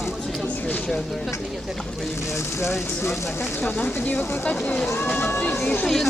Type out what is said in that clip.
Священної во ім'я Отця і Сина. Так що, нам тоді викликати?